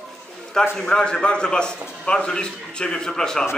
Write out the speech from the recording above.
W takim razie bardzo was, bardzo Listku Ciebie przepraszamy.